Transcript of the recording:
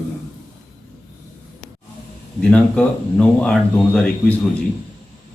दिनांक 9/8/2021 रोजी.